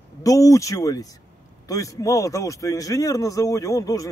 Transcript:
Доучивались. То есть мало того, что инженер на заводе, он должен